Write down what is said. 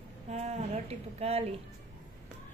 हाँ, रोटी पका ली।